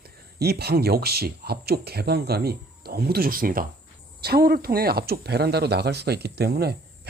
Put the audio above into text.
이 방 역시 앞쪽 개방감이 너무도 좋습니다. 창호를 통해 앞쪽 베란다로 나갈 수가 있기 때문에.